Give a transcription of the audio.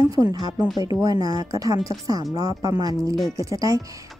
ฝุ่นทับลงไปด้วยนะ ก็ทำสัก3รอบประมาณนี้เลยก็จะได้